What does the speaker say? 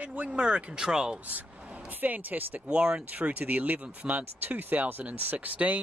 And wing mirror controls. Fantastic warrant through to the 11th month 2016.